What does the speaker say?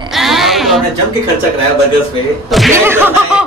तो आपने जम के खर्चा कराया बर्गर्स पे, तो क्या ही करना है?